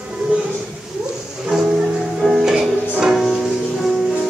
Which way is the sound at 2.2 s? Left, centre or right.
Centre.